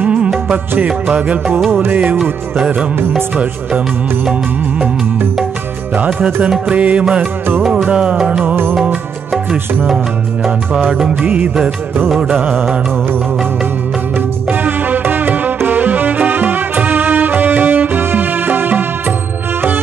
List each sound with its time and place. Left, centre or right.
0.0 s music of bollywood: right
1.1 s music: right
6.7 s music: right
7.6 s music: centre
7.9 s music: centre
10.7 s music: right
11.0 s music: centre
11.2 s music: right
14.1 s music: right